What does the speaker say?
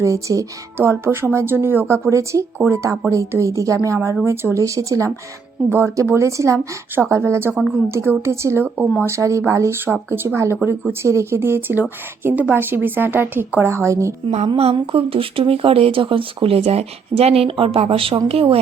রয়েছে। তো অল্প সময়ের জন্য যোগা করেছি, করে তারপরেই তো এইদিকে আমি আমার রুমে চলে এসেছিলাম। বরকে বলেছিলাম সকালবেলা যখন ঘুম থেকে উঠেছিল ও মশারি বালিশ সব কিছু ভালো করে গুছিয়ে রেখে দিয়েছিল, কিন্তু বাসি বিছানাটা ঠিক করা হয়নি। মাম্মাম খুব দুষ্টুমি করে যখন স্কুলে যায়, জানেন ওর বাবার সঙ্গে ও।